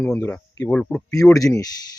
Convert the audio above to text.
বন্ধুরা, কি বল, পুরো পিওর জিনিস।